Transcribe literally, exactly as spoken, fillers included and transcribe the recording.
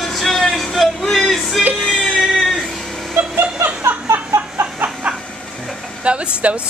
The change that we seek! That was that was.